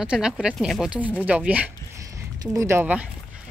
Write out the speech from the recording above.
No ten akurat nie, bo tu w budowie. Tu budowa.